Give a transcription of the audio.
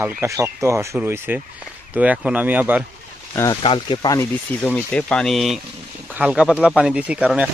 হালকা শক্ত হওয়া শুরু হয়েছে। তো এখন আমি আবার কালকে পানি দিছি জমিতে, পানি হালকা পাতলা পানি দিছি, কারণ।